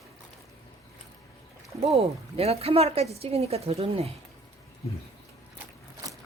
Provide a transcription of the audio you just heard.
뭐 내가 카메라까지 찍으니까 더 좋네.